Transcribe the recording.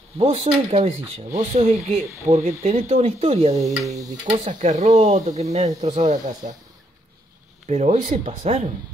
Vos sos el cabecilla, vos sos el que... Porque tenés toda una historia de cosas que has roto, que me has destrozado la casa. Pero hoy se pasaron.